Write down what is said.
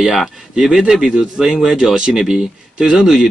အရ ရေဘေးသင့်ပြည်သူ 3 သိန်းခွဲကျော်ရှိနေပြီး သေဆုံးသူအရေ